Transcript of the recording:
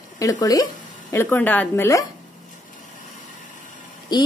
ಎಳ್ಕೊಳ್ಳಿ. ಎಳ್ಕೊಂಡಾದ್ಮೇಲೆ ಈ